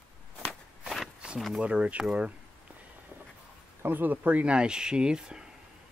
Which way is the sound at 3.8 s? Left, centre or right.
Right.